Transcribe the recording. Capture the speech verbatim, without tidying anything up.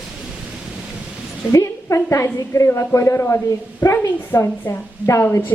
Він фантазій крила кольорові, промінь сонця, далечі.